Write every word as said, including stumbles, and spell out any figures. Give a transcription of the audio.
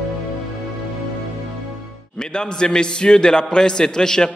Mesdames et messieurs de la presse et très chers